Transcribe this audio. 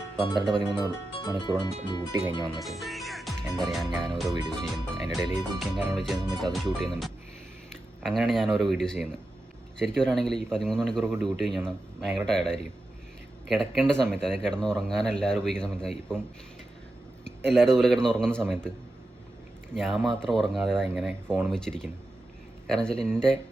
12-13 മണിക്കൂറോളം ഡ്യൂട്ടി കഴിഞ്ഞ് വന്നിട്ട് എന്താ പറയുക, ഞാൻ ഓരോ വീഡിയോസ് ചെയ്യുന്നു. അതിന്റെ ഇടയിൽ കുക്കിങ് കാര്യങ്ങൾ ചെയ്യുന്ന സമയത്ത് അത് ഷൂട്ട് ചെയ്യുന്നുണ്ട്. അങ്ങനെയാണ് ഞാൻ ഓരോ വീഡിയോസ് ചെയ്യുന്നത്. ശരിക്കും പറയുകയാണെങ്കിൽ ഈ 13 മണിക്കൂറൊക്കെ ഡ്യൂട്ടി കഴിഞ്ഞ് വന്നാൽ ഭയങ്കര ടയർഡായിരിക്കും. കിടക്കേണ്ട സമയത്ത്, അതായത് കിടന്ന് ഉറങ്ങാൻ എല്ലാവരും ഉപയോഗിക്കുന്ന സമയത്ത്, ഇപ്പം എല്ലാവരും ഇതുപോലെ കിടന്ന് ഉറങ്ങുന്ന സമയത്ത് ഞാൻ മാത്രം ഉറങ്ങാതെ ഇങ്ങനെ ഫോൺ വെച്ചിരിക്കുന്നു. കാരണം വെച്ചാൽ എന്റെ